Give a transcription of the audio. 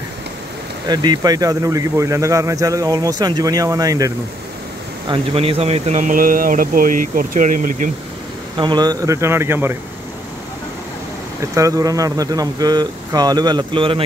ഡീപ്പായിട്ട് അതിന്റെ ഉള്ളിലേക്ക് പോയില്ല. എന്താ കാരണം വെച്ചാൽ ഓൾമോസ്റ്റ് 5 മണിയാവാനായിട്ടുണ്ടായിരുന്നു. 5 മണി സമയത്ത് നമ്മൾ അവിടെ പോയി കുറച്ച് കഴിയുമ്പോഴേക്കും നമ്മൾ റിട്ടേൺ അടിക്കാൻ പറയും. എത്ര ദൂരം നടന്നിട്ട് നമുക്ക് കാല് വെള്ളത്തിൽ വരെ.